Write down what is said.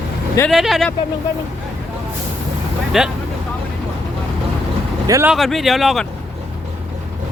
เดี๋ยวเดี๋ยวเดี๋ยวแป๊บนึงแป๊บนึง เดี๋ยว เดี๋ยวรอก่อนพี่เดี๋ยวรอก่อน